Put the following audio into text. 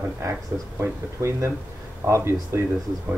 An access point between them. Obviously, this is going